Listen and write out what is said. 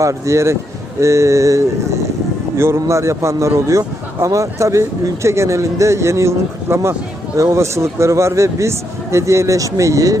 Diyerek yorumlar yapanlar oluyor. Ama tabii ülke genelinde yeni yılın kutlama olasılıkları var ve biz hediyeleşmeyi,